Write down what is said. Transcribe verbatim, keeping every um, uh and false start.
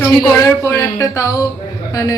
করার পর একটা তাও মানে।